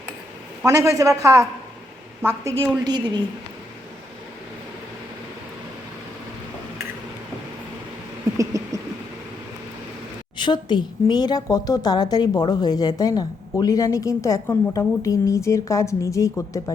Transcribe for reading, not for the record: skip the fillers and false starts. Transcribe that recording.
অনেক হয়েছে, এবার খা, মাখতে গিয়ে উল্টিয়ে দিবি। সত্যি মেয়েরা কত তাড়াতাড়ি বড় হয়ে যায়, তাই না? অলিরানি কিন্তু এখন মোটামুটি নিজের কাজ নিজেই করতে পারে।